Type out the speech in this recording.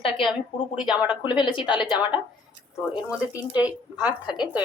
আমি পুরোপুরি জামাটা খুলে ফেলেছি, তাহলে জামাটা তো এর মধ্যে তিনটে ভাগ থাকে। তো।